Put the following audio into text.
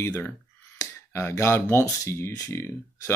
either. God wants to use you. So